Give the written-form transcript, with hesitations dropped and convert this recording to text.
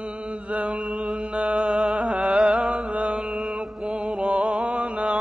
أَنزَلْنَا هَٰذَا الْقُرْآنَ.